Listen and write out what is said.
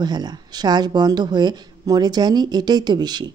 অবহেলা। শ্বাস বন্ধ হয়ে মরে যায়নি, এটাই তো বেশি।